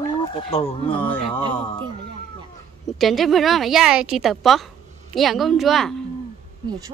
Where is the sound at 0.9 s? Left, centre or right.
Centre.